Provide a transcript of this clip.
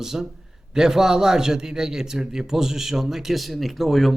Defalarca dile getirdiği pozisyonla kesinlikle uyumlu.